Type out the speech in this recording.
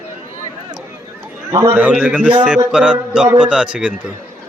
রাহুলের কিন্তু সেভ করার দক্ষতা আছে কিন্তু।